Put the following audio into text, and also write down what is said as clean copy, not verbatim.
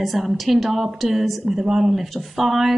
10 diopters with a right on left of 5.